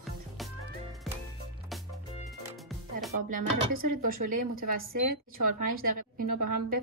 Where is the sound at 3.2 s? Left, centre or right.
Right.